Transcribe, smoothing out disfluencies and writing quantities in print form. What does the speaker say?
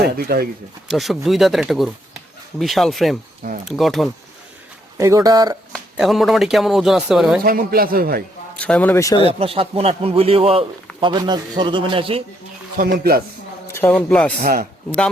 হ্যাঁ, দুইটা হয়ে গেছে। দর্শক, দুই দাঁতের একটা গরু, বিশাল ফ্রেম, গঠন। এই গরুটার এখন মোটামুটি কেমন ওজন আসতে পারে ভাই? 6 মণ প্লাস হবে ভাই। 6 মণে বেশি হবে? আপনার 7 মণ 8 মণ বলিও পাবেন না, সরজমিনে আসি 6 মণ প্লাস। 6 মণ প্লাস। হ্যাঁ। দাম।